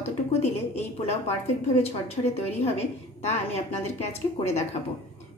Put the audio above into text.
কতটুকু দিলে এই পোলাও পারফেক্টভাবে ঝরঝরে তৈরি হবে তা আমি আপনাদেরকে আজকে করে দেখাবো।